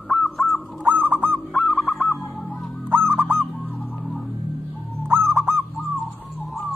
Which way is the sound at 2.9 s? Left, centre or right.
Right.